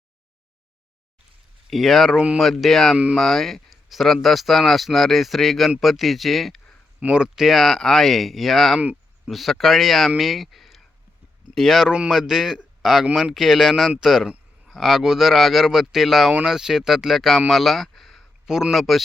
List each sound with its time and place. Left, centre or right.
1.7 s speech: centre
2.1 s speech: right
2.4 s speech: centre
7.1 s speech: centre
7.4 s speech: centre
11.9 s speech: centre
12.1 s speech: centre
17.5 s a sound: centre
18.4 s speech: centre
18.7 s speech: centre